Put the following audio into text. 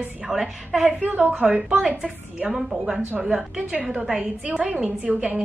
時候咧，你係 feel 到佢幫你即時咁樣補緊水㗎。跟住去到第二朝洗完面照鏡嘅。